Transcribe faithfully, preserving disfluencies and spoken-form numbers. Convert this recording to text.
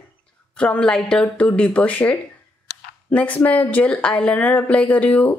from lighter to deeper shade. Next मैं gel eyeliner apply कर रही हूँ।